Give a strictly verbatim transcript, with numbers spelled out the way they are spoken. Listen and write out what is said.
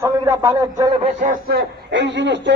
শ্রমিকরা বানের জলে ভেসে আসছে। এই জিনিস।